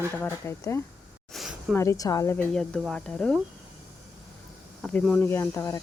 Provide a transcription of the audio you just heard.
అంతవరకు అయితే. మరి చాలా వెయ్యొద్దు వాటరు, అవి మునిగేంతవరకు.